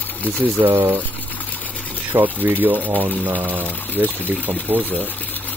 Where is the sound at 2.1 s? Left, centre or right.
Right.